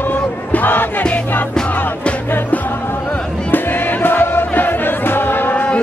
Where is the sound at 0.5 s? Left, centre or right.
Left.